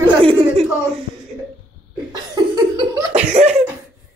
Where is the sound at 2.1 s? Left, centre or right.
Centre.